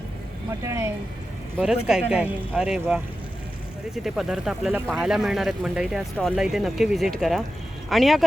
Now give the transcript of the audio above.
मटण आहे. बरंच काय काय. अरे वा, बरेच इथे पदार्थ आपल्याला पाहायला मिळणार आहेत मंडळी. त्या स्टॉलला इथे नक्की व्हिजिट करा. आणि ह्या.